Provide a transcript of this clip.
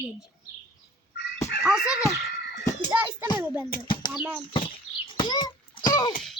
Al Sevde. Bir daha isteme benden. Tamam.